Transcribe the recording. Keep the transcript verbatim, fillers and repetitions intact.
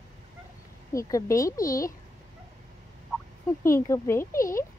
You good baby. You good baby.